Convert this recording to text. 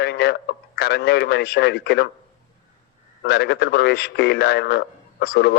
കരഞ്ഞ ഒരു മനുഷ്യൻ ഒരിക്കലും നരകത്തിൽ പ്രവേശിക്കുകയില്ല എന്ന് റസൂലുള്ളാഹി.